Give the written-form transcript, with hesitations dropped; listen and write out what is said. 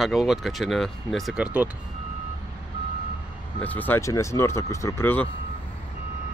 Galvot, kad čia nesikartotų. Nes visai čia nesinori tokių siurprizų.